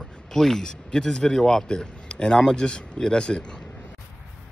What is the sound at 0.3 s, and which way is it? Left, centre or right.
A man's voice, centre.